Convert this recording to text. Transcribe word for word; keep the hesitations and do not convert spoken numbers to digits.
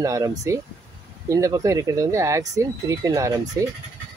R M C. இந்த பக்கம் இருக்கிறது வந்து ஆக்சில் த்ரீ பின் ஆர்எம்சி.